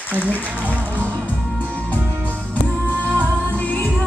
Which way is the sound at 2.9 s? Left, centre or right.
Right.